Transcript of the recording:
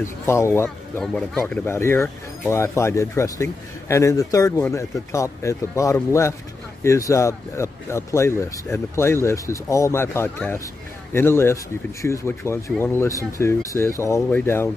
Follow up on what I'm talking about here, or I find interesting. And then the third one at the top, at the bottom left, is a playlist. And the playlist is all my podcasts in a list. You can choose which ones you want to listen to. This is all the way down.